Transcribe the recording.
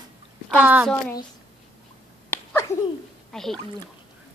That's so nice. I hate you.